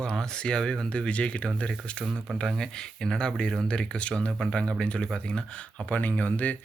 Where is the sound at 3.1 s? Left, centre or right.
Centre.